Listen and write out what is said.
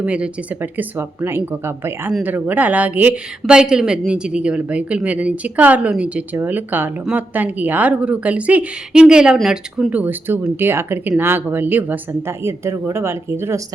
మీద వచ్చేసేపటికి స్వప్న, ఇంకొక అబ్బాయి, అందరూ కూడా అలాగే బైకుల మీద నుంచి దిగేవాళ్ళు బైకుల మీద నుంచి, కారులో నుంచి వచ్చేవాళ్ళు కారులో. మొత్తానికి ఆరుగురు కలిసి ఇంకా ఇలా నడుచుకుంటూ వస్తూ ఉంటే అక్కడికి నాగవల్లి, వసంత ఇద్దరు కూడా వాళ్ళకి ఎదురు వస్తారు.